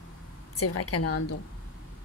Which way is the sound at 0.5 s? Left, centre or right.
Left.